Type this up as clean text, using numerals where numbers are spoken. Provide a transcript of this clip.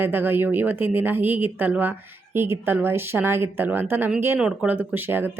ಇದ್ದಾಗ ಅಯ್ಯೋ ಇವತ್ತಿನ ದಿನ ಹೀಗಿತ್ತಲ್ವ, ಹೀಗಿತ್ತಲ್ವ, ಎಷ್ಟು ಚೆನ್ನಾಗಿತ್ತಲ್ವ ಅಂತ ನಮಗೆ ನೋಡ್ಕೊಳ್ಳೋದು ಖುಷಿ ಆಗುತ್ತೆ.